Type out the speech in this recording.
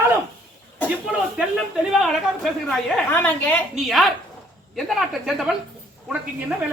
இவ்வளவு தெல்லும் தெளிவாக அழகாக பேசுகிறாயே. ஆமாங்க. நீ யார்? எந்த நாட்டை சேர்ந்தவள்? உனக்கு இங்க என்ன வேலை?